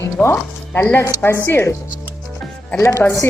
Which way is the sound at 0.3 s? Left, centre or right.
Left.